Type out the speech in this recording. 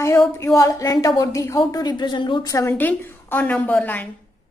I hope you all learnt about the how to represent root 17 on number line.